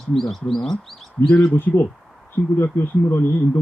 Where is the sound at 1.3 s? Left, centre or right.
Left.